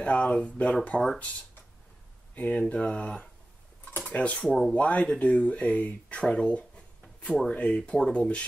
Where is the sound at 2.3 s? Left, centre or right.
Left.